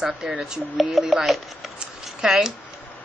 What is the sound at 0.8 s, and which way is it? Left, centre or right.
Speech, centre.